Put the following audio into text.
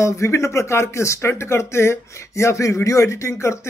विभिन्न प्रकार के स्टंट करते हैं या फिर वीडियो एडिटिंग करते।